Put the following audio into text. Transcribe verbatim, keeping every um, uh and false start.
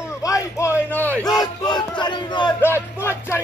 ভাই ভয় নাই, রাজপথ ছাড়ি নাই, রাজপথ ছাড়ি।